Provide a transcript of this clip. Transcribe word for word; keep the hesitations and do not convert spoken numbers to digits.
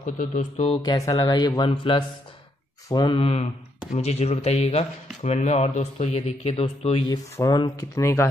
तो दोस्तों कैसा लगा ये one plus phone मुझे ज़रूर बताइएगा कमेंट में। और दोस्तों ये देखिए दोस्तों ये फ़ोन कितने का।